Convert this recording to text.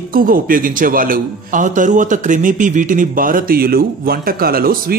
ఎక్కువగా ఉపయోగించేవాళ్ళు. ఆ తరువాత క్రమేపీ వీటిని భారతీయులు వంటకాలలో స్వీట్